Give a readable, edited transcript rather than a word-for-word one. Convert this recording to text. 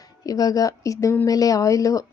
ಇವಾಗ ಇದ್ರ ಮೇಲೆ ಆಯಿಲು.